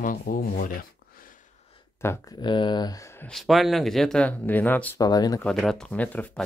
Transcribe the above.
у моря. Так, спальня где-то 12,5 квадратных метров.